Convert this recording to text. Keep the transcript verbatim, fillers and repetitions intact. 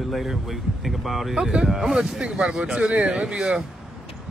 Later, we can think about it. and, uh, Okay, I'm gonna let you think about it, but until then, let me uh.